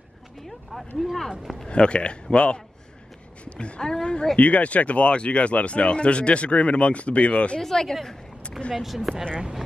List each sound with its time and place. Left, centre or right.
0.4 s speech: centre
1.7 s a woman's voice: left
4.4 s speech: left
7.6 s a woman's voice: centre
8.7 s speech: centre
9.1 s speech: left